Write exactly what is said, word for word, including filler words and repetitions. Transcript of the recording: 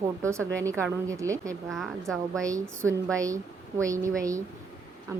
Photo सगळ्यांनी काढून घेतले. हे पहा, जाऊबाई, सुनबाई, वहिनीबाई.